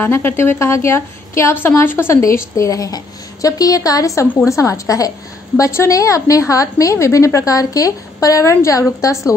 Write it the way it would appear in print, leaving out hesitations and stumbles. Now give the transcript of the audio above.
सराहना करते हुए कहा गया कि आप समाज को संदेश दे रहे हैं, जबकि यह कार्य संपूर्ण समाज का है। बच्चों ने अपने हाथ में विभिन्न प्रकार के पर्यावरण जागरूकता।